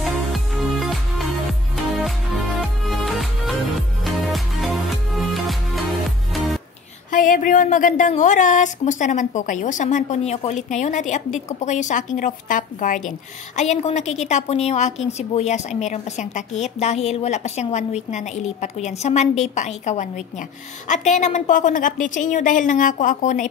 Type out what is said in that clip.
Hi everyone! Magandang oras! Kumusta naman po kayo? Samahan po niyo ako ulit ngayon at i-update ko po kayo sa aking rooftop garden. Ayan, kung nakikita po niyo aking sibuyas ay meron pa siyang takip dahil wala pa siyang 1 week na nailipat ko yan. Sa Monday pa ang ika 1 week niya. At kaya naman po ako nag-update sa inyo dahil nangako ako na